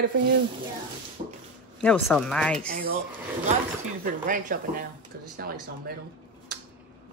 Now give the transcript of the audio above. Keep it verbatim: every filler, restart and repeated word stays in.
For you? Yeah. That was so nice. I ain't gonna, I'm to put a ranch up and down because it sounds like some metal.